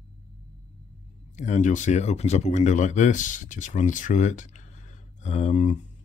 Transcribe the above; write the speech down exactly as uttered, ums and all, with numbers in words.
And you'll see it opens up a window like this, just runs through it. Um,